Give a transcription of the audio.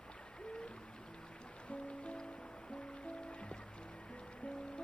(no speech)